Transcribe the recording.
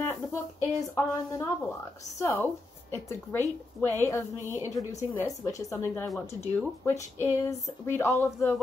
That the book is on the NoveLOG, so it's a great way of me introducing this, which is something that I want to do, which is read all of the